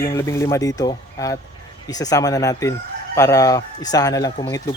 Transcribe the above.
Yung 15 dito at isasama na natin para isahan na lang kung mangitlog.